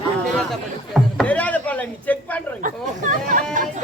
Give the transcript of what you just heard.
தெரியாத பல்ல நீ செக் பண்றீங்க.